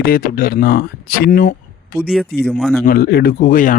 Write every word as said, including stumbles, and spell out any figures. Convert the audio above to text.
ഇതേ തുടർന്ന് ചിന്നു പുതിയ തീരുമാനങ്ങൾ എടുക്കുകയാണ്.